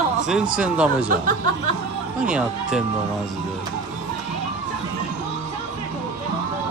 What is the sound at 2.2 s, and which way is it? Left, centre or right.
Speech, centre.